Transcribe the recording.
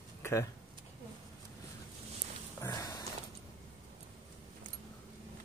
Okay.